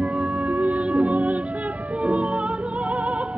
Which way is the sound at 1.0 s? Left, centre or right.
Right.